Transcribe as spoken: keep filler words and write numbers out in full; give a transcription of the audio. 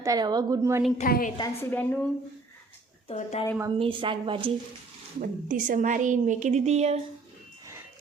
અત્યારે હવે good morning થાય હેતાંશી બેનનું. તો અત્યારે મમ્મી શાકભાજી બધી સમારી મેકી દીધી છે.